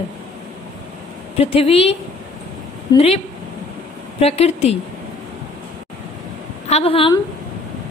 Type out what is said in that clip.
पृथ्वी, नृप, प्रकृति। अब हम।